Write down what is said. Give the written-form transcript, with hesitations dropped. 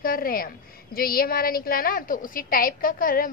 कर रहे हैं हम, जो ये हमारा निकला ना तो उसी टाइप का कर रहे हैं।